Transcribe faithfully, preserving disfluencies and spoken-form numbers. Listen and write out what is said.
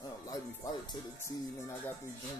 Uh, like we fight to the T, man. I got these.